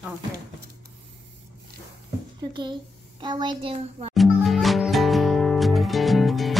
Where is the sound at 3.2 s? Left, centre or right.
Centre.